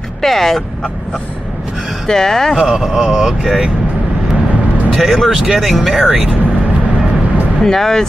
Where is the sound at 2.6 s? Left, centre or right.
Centre.